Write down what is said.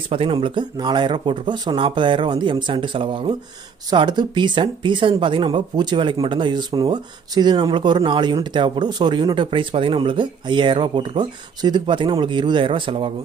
பார்த்தீங்கன்னா நம்மளுக்கு 4000 ரூபா போட்டிருக்கோம். ஸோ 40,000 ரூபா வந்து எம் சாண்டு செலவாகும். ஸோ அடுத்து பீ சாண்ட். பீ சாண்ட் பார்த்தீங்கன்னா நம்ம பூச்சி வேலைக்கு மட்டும்தான் யூஸ் பண்ணுவோம். ஸோ இது நம்மளுக்கு ஒரு 4 யூனிட் தேவைப்படும். ஸோ ஒரு யூனிட் ப்ரைஸ் பார்த்தீங்கன்னா நம்மளுக்கு 5000 ரூபா போட்டிருக்கோம். ஸோ இதுக்கு பார்த்தீங்கன்னா நம்மளுக்கு 20,000 ரூபா செலவாகும்.